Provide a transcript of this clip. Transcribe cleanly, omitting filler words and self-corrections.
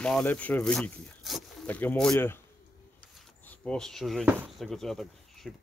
Ma lepsze wyniki. Takie moje spostrzeżenie z tego, co ja tak szybko.